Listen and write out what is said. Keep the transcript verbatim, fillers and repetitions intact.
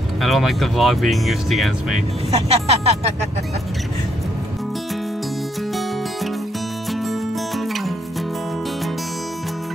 I don't like the vlog being used against me.